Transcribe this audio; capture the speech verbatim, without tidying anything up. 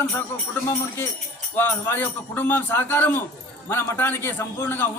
కుటుంబంకి వారి యొక్క కుటుంబం సహకారము మన మఠానికి సంపూర్ణంగా.